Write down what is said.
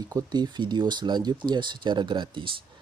Ikuti video selanjutnya secara gratis.